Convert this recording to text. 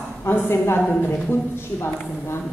A însemnat în trecut și va însemna.